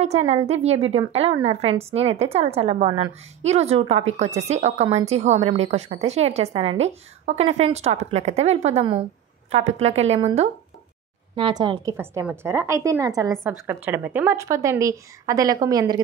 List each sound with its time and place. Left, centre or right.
0.0 s a woman's voice: right